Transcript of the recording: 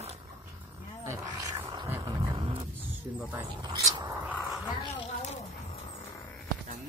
Đây, đây con này cắn xuyên bao tay. Cắn.